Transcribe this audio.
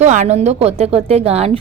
তো আনন্দ করতে করতে গান।